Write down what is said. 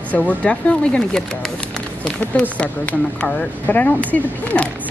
So we're definitely gonna get those. So put those suckers in the cart, but I don't see the peanuts.